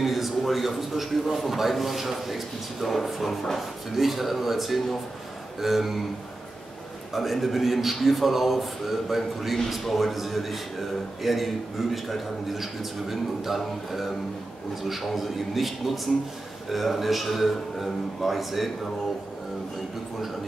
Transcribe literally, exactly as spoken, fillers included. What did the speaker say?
Ähnliches Oberliga-Fußballspiel war von beiden Mannschaften, explizit auch von, finde ich, Erneuer Zehlendorf. Ähm, am Ende bin ich im Spielverlauf äh, beim Kollegen, dass wir heute sicherlich äh, eher die Möglichkeit hatten, dieses Spiel zu gewinnen und dann ähm, unsere Chance eben nicht nutzen. Äh, an der Stelle ähm, mache ich selten, aber auch äh, mein Glückwunsch an die